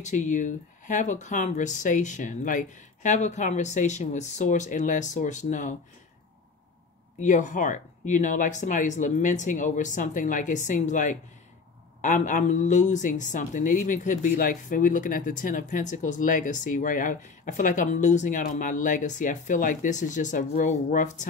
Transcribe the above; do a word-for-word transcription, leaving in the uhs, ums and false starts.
To you, have a conversation, like have a conversation with source and let source know your heart, you know, like somebody's lamenting over something, like it seems like I'm, I'm losing something. It even could be like, we're looking at the Ten of Pentacles legacy, right? I, I feel like I'm losing out on my legacy. I feel like this is just a real rough time.